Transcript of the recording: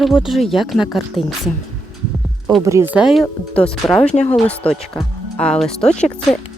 Проводжу, як на картинці. Обрізаю до справжнього листочка, а листочок це